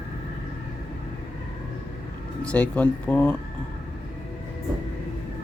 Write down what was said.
Second po.